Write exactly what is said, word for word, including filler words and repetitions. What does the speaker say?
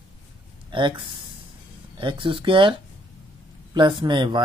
X x square plus में Y.